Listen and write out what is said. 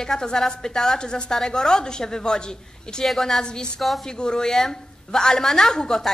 To zaraz pytała, czy ze starego rodu się wywodzi i czy jego nazwisko figuruje w almanachu.